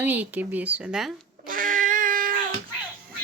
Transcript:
Соломійки більше, да?